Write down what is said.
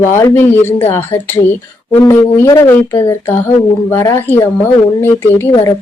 வாழ்வில் இருந்து அகற்றி உன்னை உயர வைப்பதற்காக உன் வராகி அம்மா உன்னை தேடி வர.